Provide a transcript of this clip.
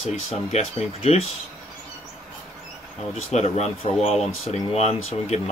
See some gas being produced. I'll just let it run for a while on setting 1 so we can get an